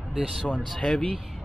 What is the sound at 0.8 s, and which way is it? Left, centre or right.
Speech, centre.